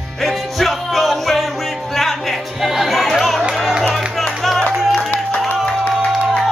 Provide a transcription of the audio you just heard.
It's just the way we planned it. The only ones alive will be us.